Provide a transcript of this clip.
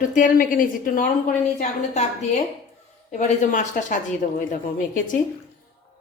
একটু তেল মেখে নিয়েছি, একটু নরম করে নিয়েছি আগুনে তাপ দিয়ে। এবার এই যে মাছটা সাজিয়ে দেবো। এই দেখো মেখেছি।